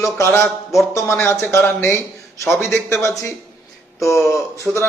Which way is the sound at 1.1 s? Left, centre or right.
Left.